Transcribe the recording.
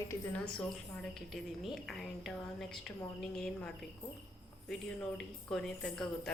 ಇದನ್ನು ಸೋಕ್ ಮಾಡೋಕ್ಕೆ ಇಟ್ಟಿದ್ದೀನಿ. And next morning ಏನು ಮಾಡಬೇಕು, ವಿಡಿಯೋ ನೋಡಿ ಕೊನೆ ತನಕ ಗೊತ್ತಾಗುತ್ತೆ.